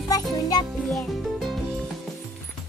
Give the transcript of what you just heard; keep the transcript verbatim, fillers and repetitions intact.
പശുവിന്റെ അപ്പിയെ.